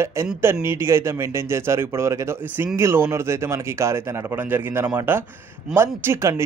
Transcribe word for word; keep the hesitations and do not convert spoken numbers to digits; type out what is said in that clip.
ఎంత నీట్గా అయితే మెయింటైన్ చేశారు. ఇప్పటివరకు అయితే సింగిల్ ఓనర్స్ అయితే మనకి ఈ కార్ అయితే నడపడం జరిగిందనమాట. మంచి కండిషన్.